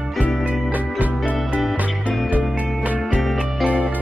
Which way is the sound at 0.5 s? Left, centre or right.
Right.